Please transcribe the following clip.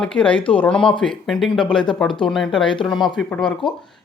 రైతు రుణమాఫీ పెండింగ్ డబ్బులు అయితే పడుతూ ఉన్నాయంటే రైతు రుణమాఫీ ఇప్పటి వరకు.